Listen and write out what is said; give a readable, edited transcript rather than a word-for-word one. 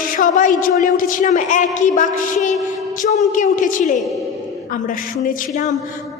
সবাই জ্বলে উঠেছিলাম একই বাক্সে, চমকে উঠেছিলে। আমরা শুনেছিলাম।